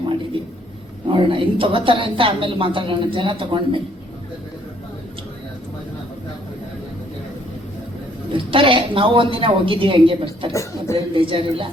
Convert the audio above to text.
ಮಾಡಿದ್ದೀವಿ. ನೋಡೋಣ, ಹೆಂಗೆ ತಗೋತಾರೆ ಅಂತ ಆಮೇಲೆ ಮಾತಾಡೋಣ, ಜನ ತಗೊಂಡ್ಮೇಲೆ. ಬರ್ತಾರೆ, ನಾವು ಒಂದಿನ ಹೋಗಿದ್ದೀವಿ, ಹಂಗೆ ಬರ್ತಾರೆ, ಅದೇನು ಬೇಜಾರಿಲ್ಲ.